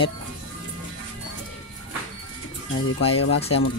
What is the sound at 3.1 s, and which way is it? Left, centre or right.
Speech, left.